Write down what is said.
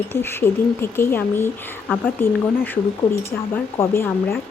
ঠিক সেদিন থেকেই আমি আবার দিন গোনা শুরু করি যে আবার কবে আমরা।